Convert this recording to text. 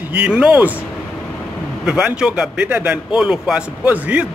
He knows Van Choga better than all of us because he's